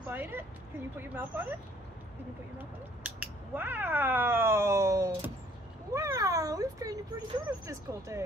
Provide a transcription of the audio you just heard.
Bite it? Can you put your mouth on it? Can you put your mouth on it? Wow! Wow, we've trained you pretty good with this Coltec.